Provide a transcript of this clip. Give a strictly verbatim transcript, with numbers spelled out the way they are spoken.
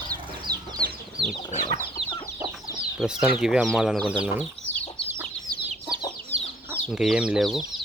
ఇంకా ప్రస్తుతానికి ఇవే అమ్మాలనుకుంటున్నాను, ఇంకా ఏం లేవు.